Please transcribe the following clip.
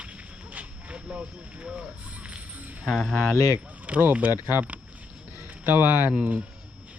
55เลขโรเบิร์ตครับ แต่ว่าอั่น